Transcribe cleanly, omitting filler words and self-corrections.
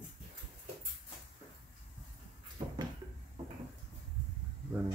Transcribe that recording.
Running.